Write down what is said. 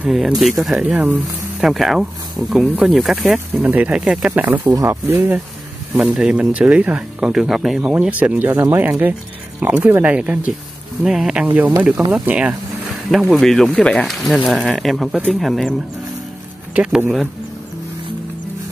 Thì anh chị có thể tham khảo, cũng có nhiều cách khác, nhưng mình thì thấy cái cách nào nó phù hợp với mình thì mình xử lý thôi. Còn trường hợp này em không có nhét sình do nó mới ăn cái mỏng phía bên đây rồi các anh chị, nó ăn vô mới được con lớp nhẹ, nó không bị lủng cái bẹ, nên là em không có tiến hành em trét bùn lên.